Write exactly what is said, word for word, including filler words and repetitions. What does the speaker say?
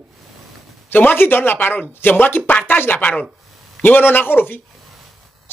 C'est moi qui donne la parole. C'est moi qui partage la parole.